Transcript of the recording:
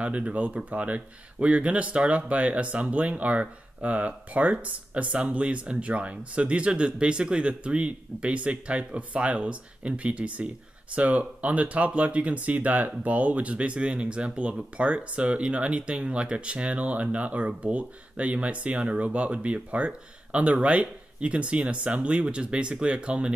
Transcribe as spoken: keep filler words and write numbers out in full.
How to develop a product. What you're gonna start off by assembling are uh, parts, assemblies, and drawings. So these are the basically the three basic type of files in P T C. So on the top left, you can see that ball, which is basically an example of a part. So, you know, anything like a channel, a nut, or a bolt that you might see on a robot would be a part. On the right, you can see an assembly, which is basically a culmination.